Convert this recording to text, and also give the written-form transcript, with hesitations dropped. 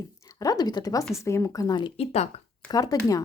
Рада вітати вас на своєму каналі. І так, карта дня.